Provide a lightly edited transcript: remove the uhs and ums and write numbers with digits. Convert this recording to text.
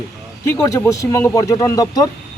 কি করছে পশ্চিমবঙ্গ পর্যটন দপ্তর?